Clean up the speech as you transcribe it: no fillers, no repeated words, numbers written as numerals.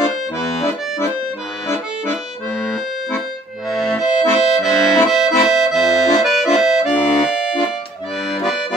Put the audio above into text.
(no speech)